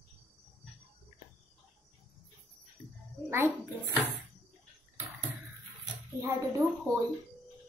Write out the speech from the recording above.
Like this. We have to do hole.